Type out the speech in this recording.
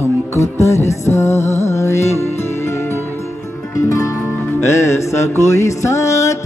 हमको तरसाए, ऐसा कोई साथ।